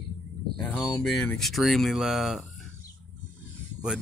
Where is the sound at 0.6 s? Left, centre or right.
Left.